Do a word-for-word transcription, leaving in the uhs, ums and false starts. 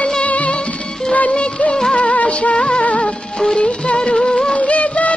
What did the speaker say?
मन की आशा पूरी करूंगी।